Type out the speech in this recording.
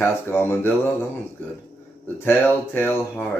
Cask of Armadillo, that one's good. The Telltale Heart.